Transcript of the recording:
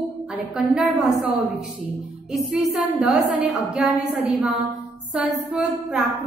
અને કન્નડ ભાષાઓ વિકસી. ઈસવીસન 10 અને 11મી સદીમાં સંસ્કૃત, પ્રાકૃત.